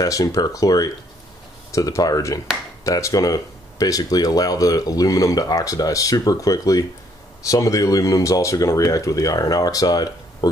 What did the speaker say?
Potassium perchlorate to the pyrogen. That's going to basically allow the aluminum to oxidize super quickly. Some of the aluminum is also going to react with the iron oxide.